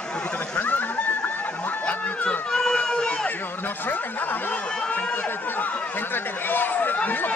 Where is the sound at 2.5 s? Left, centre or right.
Left.